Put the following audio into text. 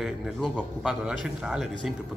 Nel luogo occupato dalla centrale, ad esempio,